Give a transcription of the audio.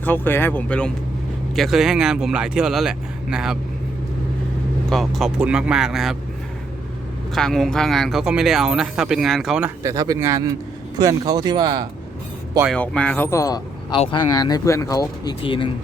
เขาเคยให้ผมไปลง แกเคยให้งานผมหลายเที่ยวแล้วแหละนะครับ ก็ขอบคุณมากๆนะครับ ค่างานเขาก็ไม่ได้เอานะ ถ้าเป็นงานเขานะ แต่ถ้าเป็นงานเพื่อนเขาที่ว่า ปล่อยออกมาเขาก็เอาค่างานให้เพื่อนเขาอีกทีหนึ่ง